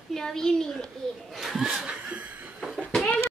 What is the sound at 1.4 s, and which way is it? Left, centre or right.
Speech, centre.